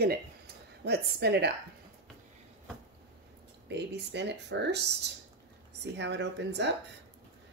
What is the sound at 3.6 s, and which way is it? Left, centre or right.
Speech, right.